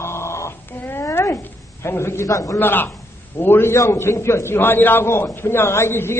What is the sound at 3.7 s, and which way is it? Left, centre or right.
A woman's voice, left.